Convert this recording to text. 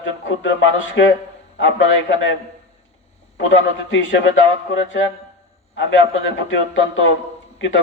একজন ক্ষুদ্র মানুষকে আপনারা এখানে প্রধান অতিথি হিসেবে দাওয়াত করেছেন। আমি আপনাদের প্রতি অত্যন্ত কৃতজ্ঞ।